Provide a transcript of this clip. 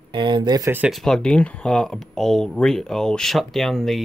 And the FSX plugged in. I'll shut down the